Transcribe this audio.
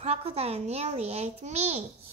Crocodile nearly ate me.